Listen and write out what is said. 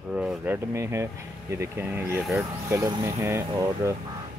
Red में है। ये देखें, ये रेड कलर में है और।